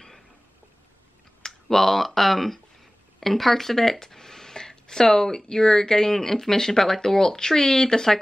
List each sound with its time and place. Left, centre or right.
1.4 s speech: centre